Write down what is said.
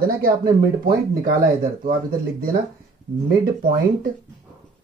देना कि आपने मिड पॉइंट निकाला इधर, तो आप इधर लिख देना मिड पॉइंट।